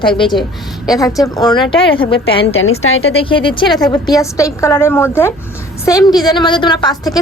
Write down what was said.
থাকবে যে এটা থাকছে ওড়নাটা, এটা থাকবে প্যান্টটা। নেক্সট আরেকটা দেখিয়ে দিচ্ছি, এটা থাকবে পিঁয়াজ টাইপ কালারের মধ্যে, সেম ডিজাইনের মধ্যে তোমরা 5 থেকে